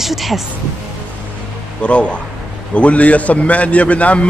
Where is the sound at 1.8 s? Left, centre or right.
Left.